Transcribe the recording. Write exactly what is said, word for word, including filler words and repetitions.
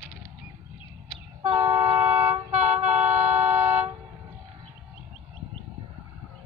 (no speech)